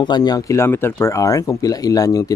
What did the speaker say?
Kanyang kilometer per hour, kung pila ilan yung